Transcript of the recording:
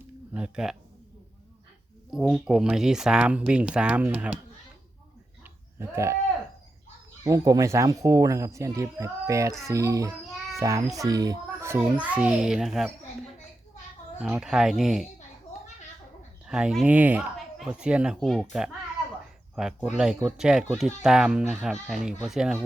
แล้วก็วงกลมให้ที่ 3 วิ่ง 3 นะครับ แล้วก็วงกลมให้สามคู่นะครับ เซียนทิพย์ให้ 84 34 04 นะครับ เอาท้ายนี้ ท้ายนี้พ่อเซียนนาฮูกะฝากกดไลค์กดแชร์กดติดตามนะครับ ท้ายนี้พ่อเซียนนาฮู